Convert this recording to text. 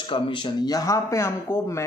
Commission. यहाँ पे हमको।